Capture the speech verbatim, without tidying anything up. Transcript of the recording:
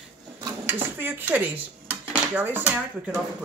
This is for your kiddies. Jelly sandwich. We can also put